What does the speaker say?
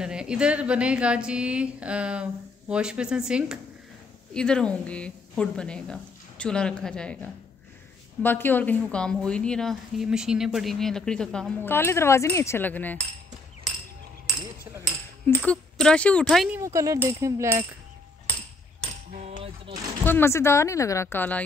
इधर बनेगा जी wash basin sink, इधर होंगे हुड बनेगा, चूल्हा रखा जाएगा। बाकी और कहीं वो काम हो ही नहीं रहा। ये मशीनें पड़ी हुई हैं, लकड़ी का काम हो रहा है। काले दरवाजे नहीं अच्छे लग रहे हैं। नहीं अच्छे लग रहे। बिल्कुल राशि उठा ही नहीं वो कलर, देखें ब्लैक, कोई मज़ेदार नहीं लग रहा काला।